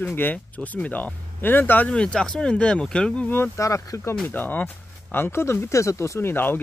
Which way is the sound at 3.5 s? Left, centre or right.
Left.